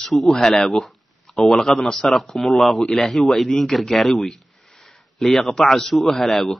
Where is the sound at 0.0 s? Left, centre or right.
Centre.